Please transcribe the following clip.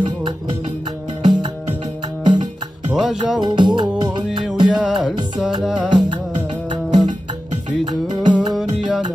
وجاوبوني ويا السلام في دنيا.